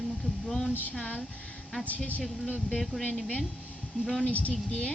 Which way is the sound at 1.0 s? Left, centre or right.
Left.